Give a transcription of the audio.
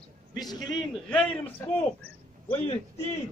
بشكل غير مسبوق ويهدد.